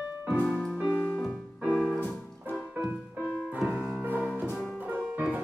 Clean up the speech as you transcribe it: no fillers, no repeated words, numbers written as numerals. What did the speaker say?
(no speech)